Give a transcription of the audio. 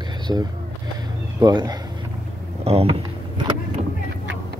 So, but.